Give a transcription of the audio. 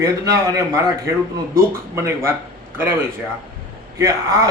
વેદના અને મારા ખેડૂતનું દુઃખ મને વાત કરાવે છે આ કે આ.